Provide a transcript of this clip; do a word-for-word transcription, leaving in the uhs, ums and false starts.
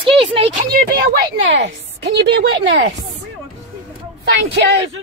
Excuse me, can you be a witness? Can you be a witness? Thank you.